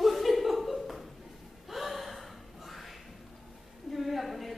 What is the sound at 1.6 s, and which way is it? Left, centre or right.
Gasp, centre.